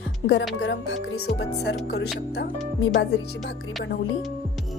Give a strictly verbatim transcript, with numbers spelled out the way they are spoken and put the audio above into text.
गरम गरम भाकरीसोबत सर्व करू शकता. मी बाजरीची भाकरी बनवली.